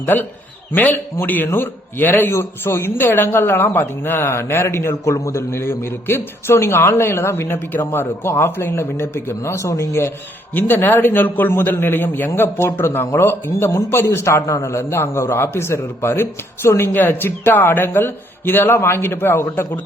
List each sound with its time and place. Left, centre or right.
0.0 s a man's voice: left
10.5 s a man's voice: left